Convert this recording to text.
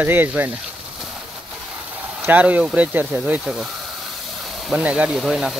જયેશભાઈને સારું એવું પ્રેશર છે, જોઈ શકો. બંને ગાડીઓ ધોઈ નાખે.